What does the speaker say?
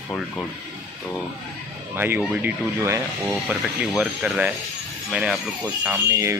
Fault code. तो भाई OBD2 जो है वो परफेक्टली वर्क कर रहा है। मैंने आप लोग को सामने ये